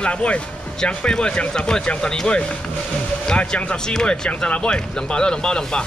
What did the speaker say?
6尾，上8尾，上10尾，上12尾，来上14尾，上16尾，200到200，200。